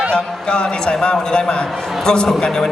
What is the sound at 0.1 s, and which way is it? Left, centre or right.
A man's voice, centre.